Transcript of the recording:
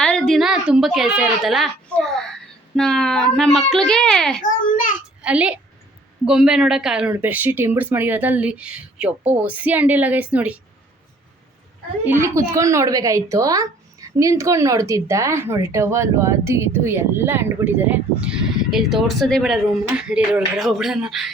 ವಾರದ ದಿನ ತುಂಬ ಕೆಲಸ ಇರುತ್ತಲ್ಲ. ನಮ್ಮ ಮಕ್ಳಿಗೆ ಅಲ್ಲಿ ಗೊಂಬೆ ನೋಡೋಕ್ಕಾಗಲ್ಲ ನೋಡಿ. ಬೆಡ್ಶೀಟ್ ಇಂಬಿಡ್ಸ್ ಮಾಡಿರೋದು ಅಲ್ಲಿ. ಯಪ್ಪ, ಒಸಿ ಅಂಡಿಲ್ಲ ಗೈಸ್ ನೋಡಿ. ಇಲ್ಲಿ ಕುತ್ಕೊಂಡು ನೋಡಬೇಕಾಯ್ತು, ನಿಂತ್ಕೊಂಡು ನೋಡ್ತಿದ್ದ ನೋಡಿ. ಟವಲ್ಲು ಅದು ಇದು ಎಲ್ಲ ಅಂಡ್ಬಿಟ್ಟಿದ್ದಾರೆ. ಇಲ್ಲಿ ತೋರ್ಸೋದೇ ಬೇಡ ರೂಮ್ನ. ನಡೀರಿ, ಒಳಗಡೆ ಹೋಗ್ಬಿಡೋಣ.